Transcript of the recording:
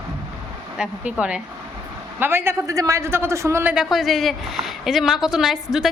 দেখো কি করে বাবাই, দেখো তো যে মায়ের জুতা কত সুন্দর নয়, দেখো এই যে মা কত নাইস জুতা।